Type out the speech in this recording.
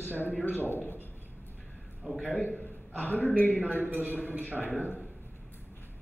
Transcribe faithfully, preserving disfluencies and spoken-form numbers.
Seven years old. Okay, a hundred eighty-nine of those were from China.